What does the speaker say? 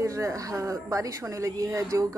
फिर बारिश होने लगी है, जो।